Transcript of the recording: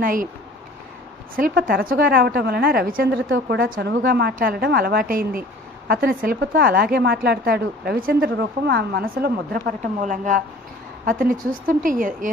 శిల్ప తరచుగా రావటం వలన రవిచంద్రతో కూడా చనువుగా మాట్లాడడం అలవాటైంది. అతని శిల్పతో అలాగే మాట్లాడతాడు. రవిచంద్ర రూపం ఆమె మనసులో ముద్రపడటం మూలంగా అతన్ని చూస్తుంటే.